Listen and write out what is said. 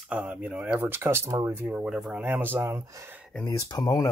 You know, average customer review or whatever on Amazon. And these Pomona